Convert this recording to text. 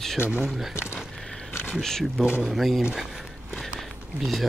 Du saumon, là. Je suis bord de même. Bizarre.